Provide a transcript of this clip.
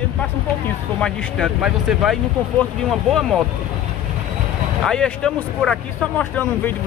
Ele passa um pouquinho se for mais distante, mas você vai no conforto de uma boa moto. Aí estamos por aqui só mostrando um vídeo.